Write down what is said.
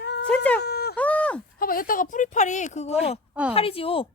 진짜. 봐봐, 여기다가 뿌리파리 그거 파리지옥.